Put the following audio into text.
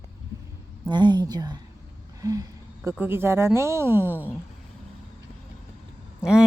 아이, 좋아. 꾹꾹이 잘하네.